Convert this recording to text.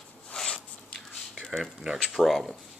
Okay, next problem.